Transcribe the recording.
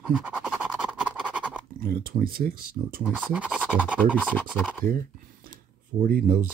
26, no 26. Got a 36 up there. 40, no.